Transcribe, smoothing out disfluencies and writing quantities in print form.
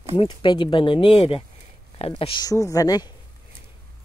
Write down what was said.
Muito pé de bananeira, por causa da chuva, né?